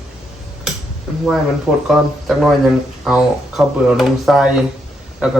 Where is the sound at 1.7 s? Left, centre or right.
Centre.